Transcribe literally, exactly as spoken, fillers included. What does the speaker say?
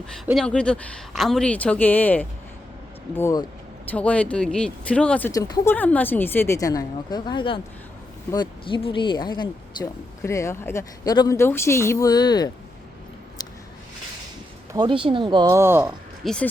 왜냐면 그래도 아무리 저게 뭐 저거 해도 이게 들어가서 좀 포근한 맛은 있어야 되잖아요. 그래서 하여간 뭐 이불이 하여간 좀 그래요. 하여간 여러분들 혹시 이불 버리시는 거 있으.